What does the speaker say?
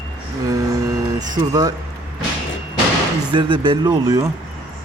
Şurada izleri de belli oluyor.